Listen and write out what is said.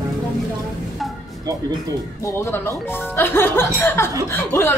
감사합니다. 이것도 뭐 먹여달라고? 먹여달라고?